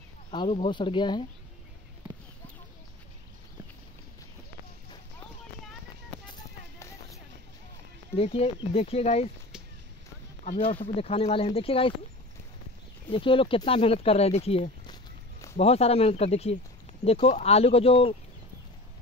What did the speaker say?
आलू बहुत सड़ गया है। देखिए देखिए गाइस, अभी और सबको दिखाने वाले हैं। देखिए गाइस, देखिए लोग कितना मेहनत कर रहे हैं। देखिए बहुत सारा मेहनत कर, देखिए देखो आलू का जो।